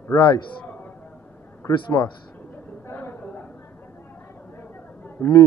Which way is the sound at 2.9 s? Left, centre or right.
Left.